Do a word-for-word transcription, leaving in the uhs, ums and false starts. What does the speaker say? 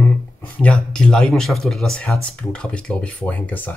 Ja, die Leidenschaft oder das Herzblut, habe ich, glaube ich, vorhin gesagt.